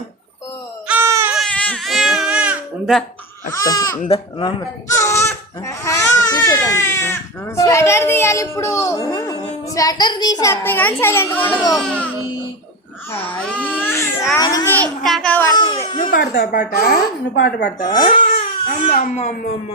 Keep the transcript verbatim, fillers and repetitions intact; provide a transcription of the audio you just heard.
ఇందా అత్త ఇందా మామ. స్వెటర్ తీయాలి ఇప్పుడు. స్వెటర్ తీసేస్తే కానీ సైలెంట్ ఉండదు. ఆయనకి కాకా పడుతుంది. నువ్వు పాడతావా పాట? నువ్వు పాట పాడతావా? అమ్మ అమ్మ అమ్మ అమ్మ.